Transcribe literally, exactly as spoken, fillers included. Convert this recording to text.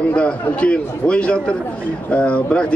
Үлкен ой жатыр. Бірақ.